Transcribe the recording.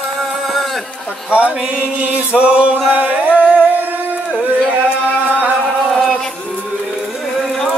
神に備えるやつ。